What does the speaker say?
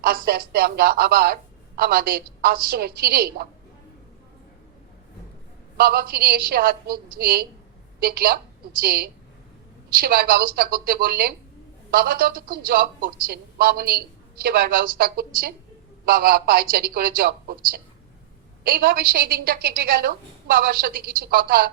আস্তে আস্তে আমরা আবার আমাদের আশ্রমে ফিরে এলাম। বাবা ফিরে এসে হাত মুখ ধুয়ে দেখলাম যে সেবার ব্যবস্থা করতে বললেন। বাবা ততক্ষণ জব করছেন, মামুনি সেবার ব্যবস্থা করছে, বাবা পায়চারি করে জব করছেন। এইভাবে সেই দিনটা কেটে গেল। বাবার সাথে কিছু কথা।